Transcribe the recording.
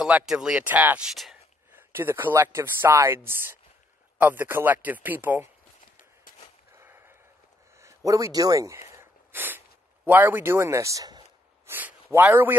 Collectively attached to the collective sides of the collective people. What are we doing? Why are we doing this? Why are we